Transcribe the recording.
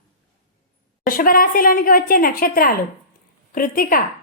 వృషభ రాశిలోనికి వచ్చే నక్షత్రాలు కృత్తిక.